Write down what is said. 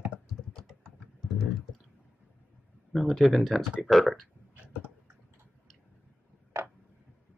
Relative intensity, perfect.